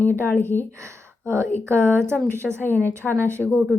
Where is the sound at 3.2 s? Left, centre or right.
Right.